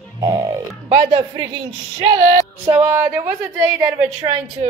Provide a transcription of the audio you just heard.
By the freaking sheriff! So, there was a day that we're trying to